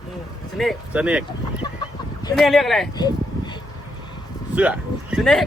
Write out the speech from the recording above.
Snake. Snake. เนี่ยเรียกอะไร เสือ Snake.